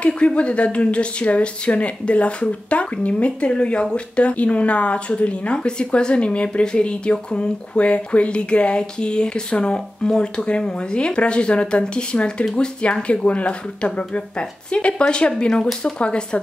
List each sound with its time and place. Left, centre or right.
0.0 s a woman's voice: left